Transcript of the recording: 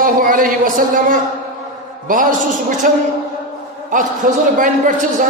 علیہ وسلم، بہٕ حض چھُس وٕچھان اتھ کھٔزٕر بنہِ پٮ۪ٹھ چھِ زنان۔